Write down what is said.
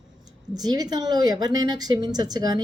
జీవితంలో ఎవరినైనా క్షమించవచ్చు కానీ.